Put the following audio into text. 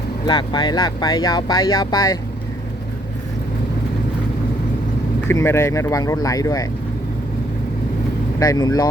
ลากไปลากไปยาวไปยาวไป ขึ้นไม่แรงนะระวังรถไหลด้วย ได้หนุนล้อ